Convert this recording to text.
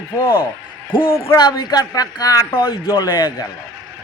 খুকড়া ভিকারটা কাটই জ্বলে গেল।